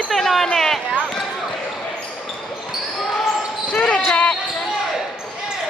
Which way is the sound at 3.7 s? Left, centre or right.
Left.